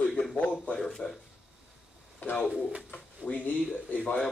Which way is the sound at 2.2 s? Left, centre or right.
Left.